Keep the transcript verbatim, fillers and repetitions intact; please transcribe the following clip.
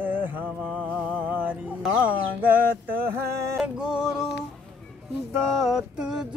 हमारी। मांगत है गुरु दत्त।